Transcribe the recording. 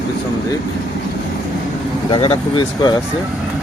পিছন দিক জায়গাটা খুবই স্কোয়ার আছে।